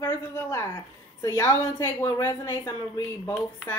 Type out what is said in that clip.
Versus a lie. So y'all gonna take what resonates. I'm gonna read both sides.